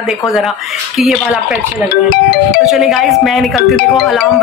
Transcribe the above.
देखो ज़रा कि ये बाल आप पे अच्छे लग रहे हैं। तो चलिए गाइस मैं निकलती हूँ, देखो अलार्म।